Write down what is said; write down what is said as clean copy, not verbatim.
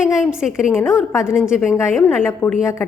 வெங்காயம் சேர்க்குறீங்கன்னா ஒரு 15 வெங்காயம் நல்லா பொடியாக கட்